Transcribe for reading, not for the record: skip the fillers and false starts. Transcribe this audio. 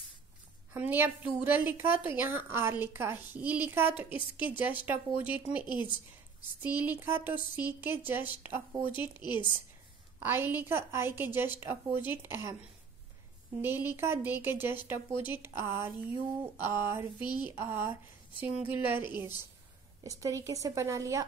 हमने यहाँ प्लूरल लिखा तो यहाँ are लिखा, ही लिखा तो इसके जस्ट अपोजिट में is, सी लिखा तो सी के just opposite is, आई लिखा आई के just opposite M, दे लिखा दे के just opposite are, you are, we are, singular is। इस तरीके से बना लिया।